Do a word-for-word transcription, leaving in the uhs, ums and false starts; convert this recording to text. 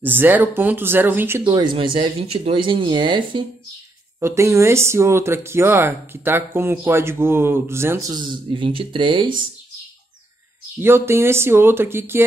zero ponto zero vinte e dois, mas é vinte e dois N F. Eu tenho esse outro aqui, ó, que tá como código duzentos e vinte e três. E eu tenho esse outro aqui que